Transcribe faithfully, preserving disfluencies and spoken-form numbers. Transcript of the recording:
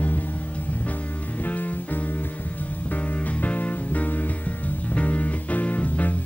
(no speech)